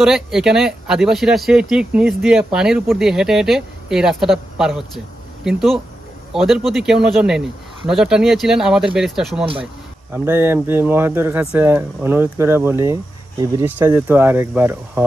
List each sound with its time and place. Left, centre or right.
0.0 s speech: centre